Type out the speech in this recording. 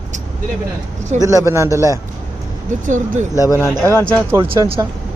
ഇത് ലബനാന്റെ അല്ലേ? ഇത് ചെറുത്. ലബനാന്റെ. അത് കാണിച്ചാ, തൊളിച്ച് കാണിച്ചാ.